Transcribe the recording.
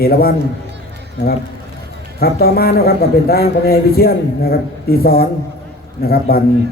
อราวัณ นะครับ ครับต่อมานะครับก็เป็นทางพระเอกวิเชียนนะครับตีสอน นะครับบัน